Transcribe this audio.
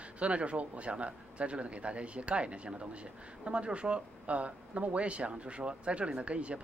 所以呢，就是说，我想呢，在这里呢，给大家一些概念性的东西。那么就是说，那么我也想就是说，在这里呢，跟一些。